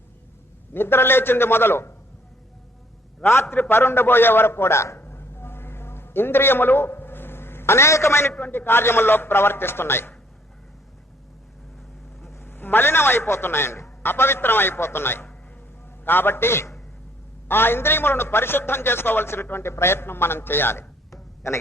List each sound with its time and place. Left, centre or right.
0.7 s a man's voice: left
3.4 s a man's voice: left
4.9 s a sound: left
8.3 s a man's voice: left
12.3 s a man's voice: left
21.1 s a sound: left